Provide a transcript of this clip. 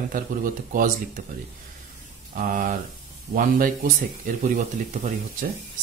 আমি তার পরিবর্তে কজ লিখতে পারি, আর 1 বাই কোসেক এর পরিবর্তে লিখতে পারি হচ্ছে।